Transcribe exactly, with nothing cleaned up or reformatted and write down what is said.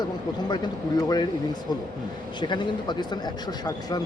এবং প্রথমবার কিন্তু কুড়ি ওভারের ইনিংস হলো, সেখানে কিন্তু পাকিস্তান একশো ষাট রান।